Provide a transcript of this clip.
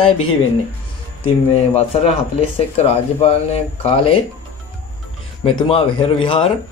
බිහි වෙන්නේ. ඉතින් මේ වසර 41 රාජ්‍ය පාලනය කාලේ මෙතුමා වෙහෙර විහාර.